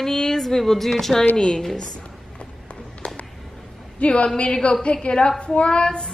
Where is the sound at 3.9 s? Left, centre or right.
Left.